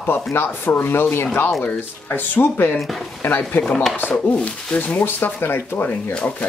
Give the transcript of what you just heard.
Up, not for $1 million. I swoop in and I pick them up. So, ooh, there's more stuff than I thought in here. Okay.